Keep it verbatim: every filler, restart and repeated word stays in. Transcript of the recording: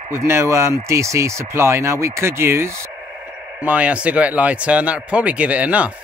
with no um, D C supply. Now we could use my uh, cigarette lighter, and that would probably give it enough.